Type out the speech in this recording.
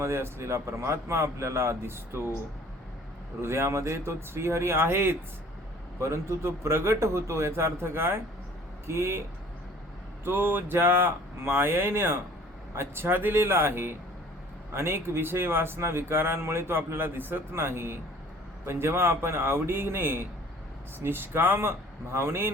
असलेला परमात्मा आपल्याला दिसतो. हृदयामध्ये तो श्रीहरी आहेच, परंतु तो प्रगट होतो. याचा अर्थ काय की तो ज्या मायेने आच्छादिलेला आहे, अनेक विषय वासना विकारांमुळे तो आपल्याला दिसत नाही. पण जेव्हा आपण आवडीने निष्काम भावनेने.